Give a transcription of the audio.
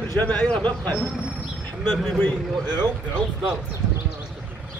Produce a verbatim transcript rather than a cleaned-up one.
الجماعي راه ما بقاش، الحمام اللي بغى يعوم يعوم في دارو.